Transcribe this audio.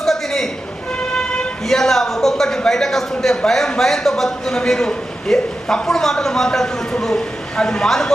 తిని ఇవాళ ఒక్కొక్కటి బయటకు వస్తుంటే భయంతో బతుకుతున్న మీరు తప్పుడు మాటలు మాట్లాడుతున్న చూడు, అది మానుకో.